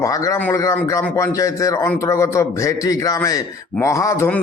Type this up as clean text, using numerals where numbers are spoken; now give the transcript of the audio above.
ভাগড়া মূলগ্রাম গ্রাম পঞ্চায়েতের অন্তর্গত ভেটি গ্রামে মহাধুম।